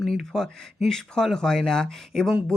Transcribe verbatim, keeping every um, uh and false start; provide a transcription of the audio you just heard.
নির্ফল নিষ্ফল হয় না এবং।